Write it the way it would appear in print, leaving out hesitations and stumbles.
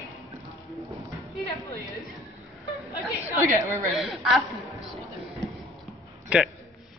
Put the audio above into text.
He definitely is. Okay, go. Okay, we're ready. Ask me a question. Okay.